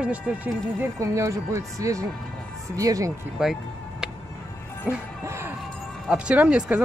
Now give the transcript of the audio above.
Что через недельку у меня уже будет свеженький байк. А вчера мне сказал.